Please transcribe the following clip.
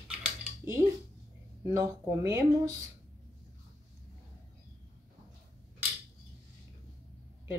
Y nos comemos el